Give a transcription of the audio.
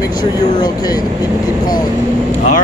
Make sure you were okay. The people keep calling. All